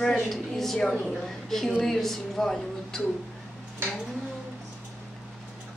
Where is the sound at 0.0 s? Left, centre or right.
Centre.